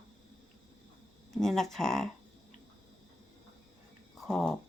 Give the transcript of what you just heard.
นี่นะคะ ขอบ